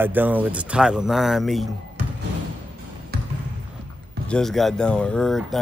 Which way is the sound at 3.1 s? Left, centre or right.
Right.